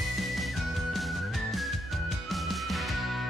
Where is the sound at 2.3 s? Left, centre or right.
Centre.